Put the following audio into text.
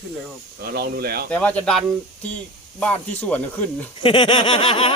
ขึ้นเลยครับ เออลองดูแล้ว แต่ว่าจะดันที่บ้านที่สวนน่ะขึ้น